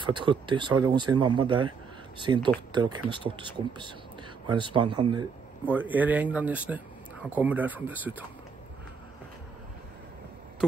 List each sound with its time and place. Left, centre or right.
0.0 s speech: centre